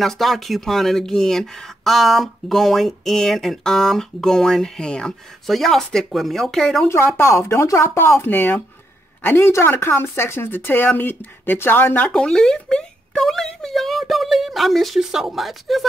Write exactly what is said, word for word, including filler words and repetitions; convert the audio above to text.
I start couponing again, I'm going in and I'm going ham. So y'all stick with me, okay? Don't drop off. Don't drop off now. I need y'all in the comment sections to tell me that y'all are not gonna leave me. Don't leave me, y'all. Don't leave me. I miss you so much. It's